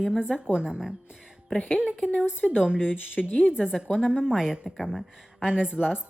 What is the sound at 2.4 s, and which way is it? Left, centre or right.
Speech, centre.